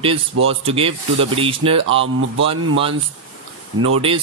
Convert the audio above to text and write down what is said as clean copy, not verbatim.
Was to give to the petitioner a 1 month's notice.